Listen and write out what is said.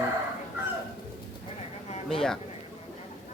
ไม่อยาก